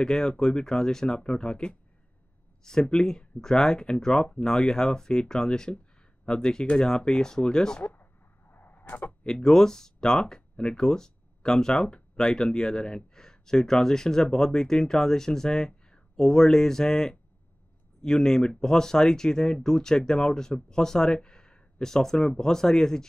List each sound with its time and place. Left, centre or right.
0.0 s speech: centre
7.8 s a sound: left
9.2 s speech: centre